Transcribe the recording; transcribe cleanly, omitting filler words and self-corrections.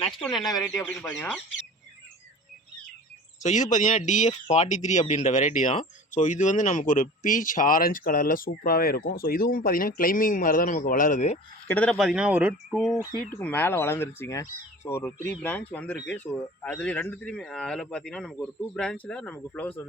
Next ஒன்று என்ன variety அப்படின்னு பார்த்தீங்கன்னா, ஸோ இது பார்த்தீங்கன்னா DF43 அப்படின்ற வெரைட்டி தான். ஸோ இது வந்து நமக்கு ஒரு பீச் ஆரஞ்சு கலரில் சூப்பராகவே இருக்கும். ஸோ இதுவும் பார்த்தீங்கன்னா கிளைம்பிங் மாதிரி தான் நமக்கு வளருது. கிட்டத்தட்ட பார்த்தீங்கன்னா ஒரு 2 ஃபீட்டுக்கு மேலே வளர்ந்துருச்சுங்க. ஸோ ஒரு 3 பிரான்ச் வந்திருக்கு. ஸோ அதில் ரெண்டுத்துலேயுமே அதில் பார்த்தீங்கன்னா நமக்கு ஒரு 2 பிரான்ச்சில் நமக்கு ஃப்ளவர்ஸ் வந்து.